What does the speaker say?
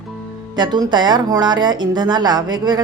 त्यातून तयार होणाऱ्या इंधनाला वेगवेगळ्या.